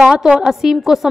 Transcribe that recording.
और असीम को।